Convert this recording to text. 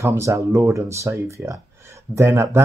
Becomes our Lord and Savior, then at that